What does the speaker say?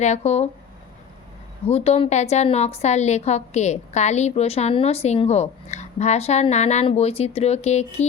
দেখো, হুতোম প্যাঁচার নকশার লেখককে? কালীপ্রসন্ন সিংহ। ভাষার নানান বৈচিত্র্যকে কি